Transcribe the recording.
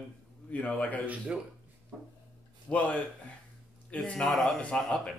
You know, like I should do it. Well, it's not up. It's not up.